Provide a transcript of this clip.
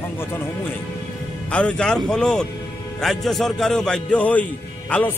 সংগঠনসমূহে। আৰু যাৰ ফলত ৰাজ্য চৰকাৰেও বাধ্য হৈ আলোচনা।